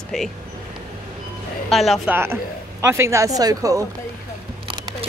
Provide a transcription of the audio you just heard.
I love that. I think that's so cool.